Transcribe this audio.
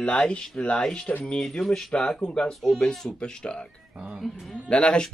Leicht, leicht, medium, stark und ganz oben super stark. Danach.